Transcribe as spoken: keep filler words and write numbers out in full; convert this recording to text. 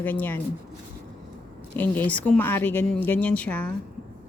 Ganyan. Ayan guys, kung maaari ganyan, ganyan siya.